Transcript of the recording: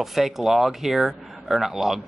Fake log here, or not log,